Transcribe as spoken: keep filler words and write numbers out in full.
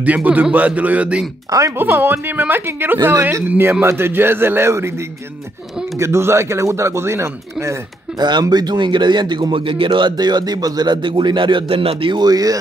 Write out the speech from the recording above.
Tiempo estoy para dártelo yo a ti. Ay, por favor, dime más que quiero saber. Ni en MasterChef Celebrity, que, que tú sabes que le gusta la cocina. Eh, han visto un ingrediente como el que quiero darte yo a ti para hacer arte culinario alternativo y eh.